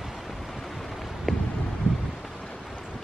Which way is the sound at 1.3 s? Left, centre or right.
Centre.